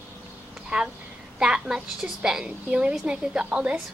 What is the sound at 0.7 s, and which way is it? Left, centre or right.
A woman's voice, centre.